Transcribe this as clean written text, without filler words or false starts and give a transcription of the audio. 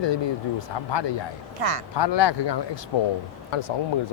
จะมีอยู่ 3 part ใหญ่ ค่ะ ๆ part แรกคืองานเอ็กซ์โป20,000